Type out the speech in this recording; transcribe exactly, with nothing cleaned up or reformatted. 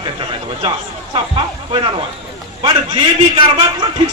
चढ़ाई देबो, जा सफा कोई ना नवा। बट जे भी करबा पूरा ठीक।